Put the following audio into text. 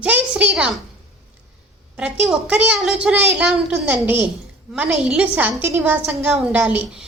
జై శ్రీరామ్. ప్రతి ఒక్కరి ఆలోచన ఎలా ఉంటుందండి? మన ఇల్లు శాంతి నివాసంగా ఉండాలి.